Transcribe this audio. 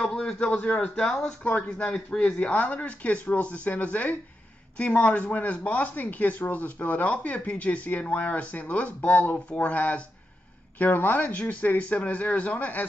Blues 00 is Dallas. Clarky's 93 is the Islanders. Kiss Rules is San Jose. Team Honors win is Boston. Kiss Rules is Philadelphia. PJC NYR is St. Louis. Ball 04 has Carolina. Juice 87 is Arizona.